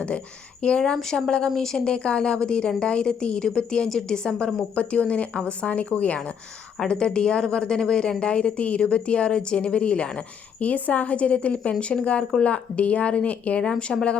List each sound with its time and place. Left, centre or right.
0.6 s a woman's voice: centre
6.7 s a woman's voice: centre